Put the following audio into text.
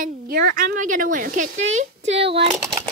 And I'm gonna win. Okay, 3, 2, 1.